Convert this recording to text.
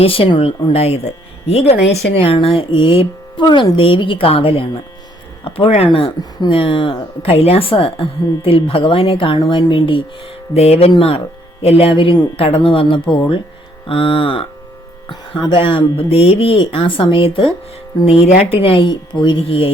ഗണേശൻ ഉണ്ടായത്. ഈ ഗണേശനെയാണ് എപ്പോഴും ദേവിക്ക് കാവലാണ്. അപ്പോഴാണ് കൈലാസത്തിൽ ഭഗവാനെ കാണുവാൻ വേണ്ടി ദേവന്മാർ എല്ലാവരും കടന്നു വന്നപ്പോൾ ദേവിയെ ആ സമയത്ത് നീരാട്ടിനായി പോയിരിക്കുക.